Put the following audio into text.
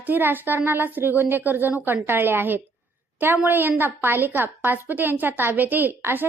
राजकारणाला श्रीगोंदेकर जणू कंटाळले आहेत. त्यामुळे यंदा पालिका पाचपुते यांच्या ताब्यात येईल अशा.